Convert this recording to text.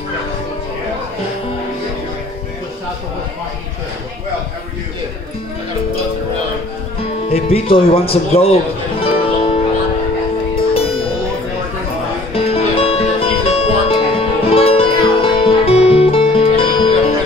Just south of West Palm Beach Airport. Well, how are you? Hey, Beetle, you want some gold?